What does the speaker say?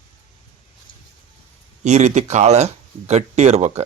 ಈ ರೀತಿ ಕಾಳು ಗಟ್ಟಿ ಇರ್ಬೇಕು.